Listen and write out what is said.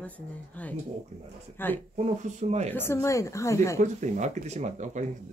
ますね。はい。向こう奥になります。はい。で、この襖絵なんです。襖絵、はいはい。で、これちょっと今開けてしまって分かりにくい。